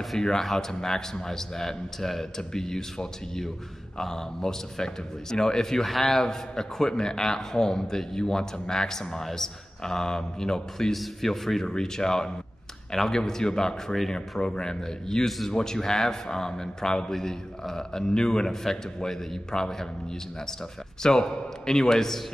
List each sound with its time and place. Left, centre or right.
0.2 s a man's voice: centre
2.3 s a man's voice: centre
10.9 s a man's voice: centre
11.6 s a man's voice: left
15.2 s a man's voice: centre
15.5 s a man's voice: centre
18.5 s a man's voice: centre
21.0 s a man's voice: left